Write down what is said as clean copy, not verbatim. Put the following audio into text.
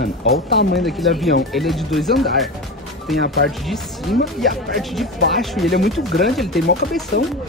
Mano, olha o tamanho daquele avião. Ele é de 2 andares. Tem a parte de cima e a parte de baixo. E ele é muito grande, ele tem mó cabeção.